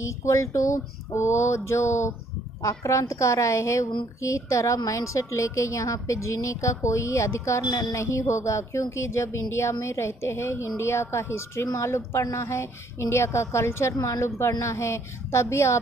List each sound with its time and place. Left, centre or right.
0.0 s a woman's voice: left
7.6 s speech: left
7.9 s a woman's voice: left